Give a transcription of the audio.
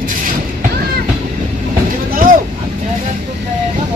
ये बताओ।